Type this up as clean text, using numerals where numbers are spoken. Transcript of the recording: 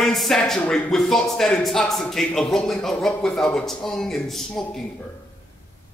Saturate with thoughts that intoxicate, of rolling her up with our tongue and smoking her.